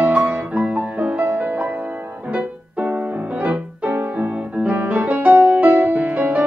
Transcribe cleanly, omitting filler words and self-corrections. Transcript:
(no speech)